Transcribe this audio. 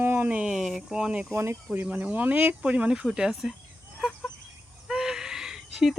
অনেক অনেক অনেক পরিমাণে, অনেক পরিমাণে ফুটে আছে। শীত।